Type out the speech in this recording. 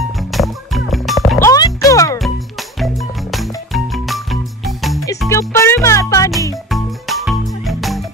On कर, इसके ऊपर भी मार पानी।